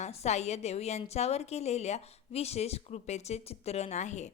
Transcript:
सायदेव यांच्यावर केलेल्या विशेष कृपेचे चित्रण आहे.